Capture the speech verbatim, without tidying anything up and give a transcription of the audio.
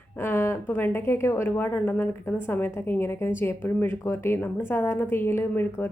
ഇപ്പോൾ വെണ്ടയ്ക്കയൊക്കെ ഒരുപാടുണ്ടെന്ന് കിട്ടുന്ന സമയത്തൊക്കെ ഇങ്ങനെയൊക്കെ ചെയ്യും. എപ്പോഴും മെഴുക്കുപുരട്ടി, നമ്മൾ സാധാരണ തീയൽ മെഴുക്കുപുരട്ടി.